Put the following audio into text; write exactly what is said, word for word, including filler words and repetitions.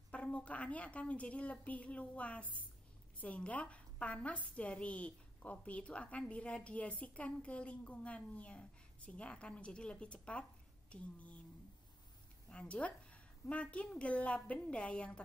Permukaannya akan menjadi lebih luas, sehingga panas dari kopi itu akan diradiasikan ke lingkungannya, sehingga akan menjadi lebih cepat dingin. Lanjut, makin gelap benda yang